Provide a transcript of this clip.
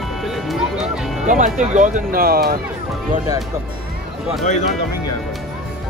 Come, I'll take yours and your dad. Come. Come on. No, he's not coming here.